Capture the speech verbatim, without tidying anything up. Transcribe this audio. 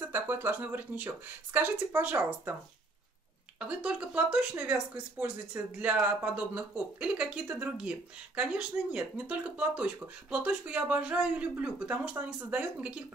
Такой отложной воротничок. Скажите, пожалуйста, вы только платочную вязку используете для подобных кофт или какие-то другие? Конечно, нет, не только платочку. Платочку я обожаю и люблю, потому что она не создает никаких